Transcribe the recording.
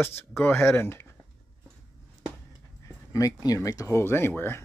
Just go ahead and make the holes anywhere.